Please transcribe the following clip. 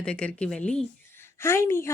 దగ్గరికి వెళ్ళి, హాయ్ నిహా.